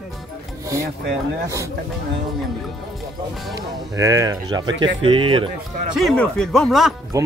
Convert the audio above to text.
Tenha fé, não é assim também não, minha amiga. É, Japa, aqui é feira. Sim, meu filho, vamos lá? Vamos.